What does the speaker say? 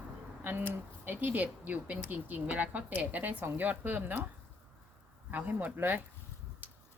อันไอ้ที่เด็ดอยู่เป็นกิ่งๆ เวลาเขาแตกก็ได้สองยอดเพิ่มเนาะ เอาให้หมดเลย